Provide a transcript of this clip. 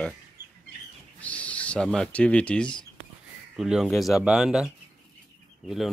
Some activities, tuliongeza banda vile.